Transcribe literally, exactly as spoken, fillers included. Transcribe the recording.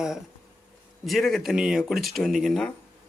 ஜீரக தண்ணியை குடிச்சிட்டு வந்தீங்கன்னா.